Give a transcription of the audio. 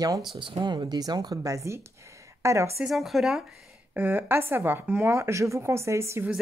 Ce seront des encres basiques. Alors, ces encres-là, à savoir, moi, je vous conseille, si vous